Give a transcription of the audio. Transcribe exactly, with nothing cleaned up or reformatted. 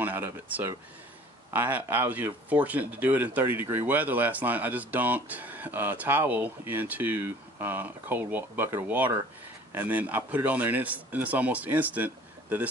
Out of it. So I, I was you know fortunate to do it in thirty degree weather last night. I just dunked a towel into uh, a cold wa- bucket of water, and then I put it on there, and it's, and it's almost instant that this